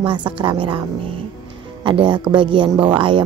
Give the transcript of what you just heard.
Masak rame-rame. Ada kebagian bawa ayam.